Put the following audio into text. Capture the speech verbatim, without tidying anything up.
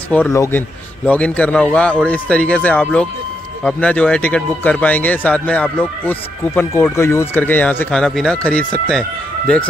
For login, login करना होगा और इस तरीके से आप लोग अपना जो है टिकट बुक कर पाएंगे। साथ में आप लोग उस कूपन कोड को यूज़ करके यहाँ से खाना पीना खरीद सकते हैं। देख।